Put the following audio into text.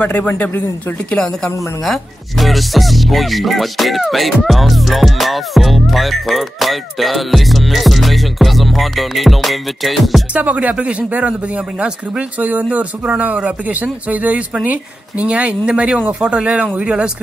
Try பண்ணிட்டு எப்படின்னு சொல்லிட்டு கீழே வந்து கமெண்ட் பண்ணுங்க. Good as sussy boy, you know I did it, baby. Bounce, flow, mouth, full pipe, her pipe, that lay some insulation, 'cause I'm hot, don't need no invitation. நெக்ஸ்ட்டாக பார்க்கக்கூடிய application பேர் வந்து பார்த்தீங்க அப்படின்னா scribble. So இது வந்து ஒரு சூப்பரான ஒரு அப்ளிகேஷன். ஸோ இதை யூஸ் பண்ணி நீங்கள் இந்த மாதிரி உங்கள் ஃபோட்டோவில் இல்லை உங்கள் வீடியோவில்.